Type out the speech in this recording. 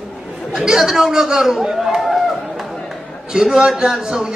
እንዴት ነው ነገሩ? ችሎ ይወዳል ሰው።